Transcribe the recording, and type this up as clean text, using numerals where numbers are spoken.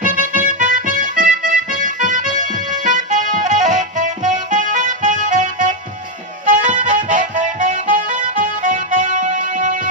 (no speech)